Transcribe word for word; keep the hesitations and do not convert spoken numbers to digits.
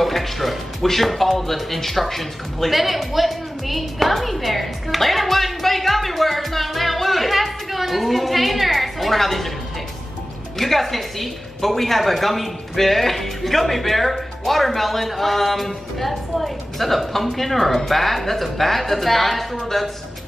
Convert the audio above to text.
Extra. We shouldn't follow the instructions completely. Then it wouldn't be gummy bears. Then it wouldn't be gummy bears now, now would it? It has to go in this Ooh. container. So I wonder how these are gonna taste. You guys can't see, but we have a gummy bear, gummy bear, watermelon, um... That's like... Is that a pumpkin or a bat? That's a bat, that's a bat. Dinosaur, that's...